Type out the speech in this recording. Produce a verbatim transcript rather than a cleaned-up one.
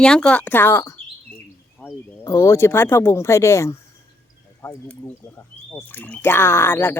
ยังก็เท้า บุ้งไผ่แดง โอ้สิพัดผักบุ้งไผ่แดง ไผ่ลูกๆแล้วก็เอาสิ จ้าแล้วก็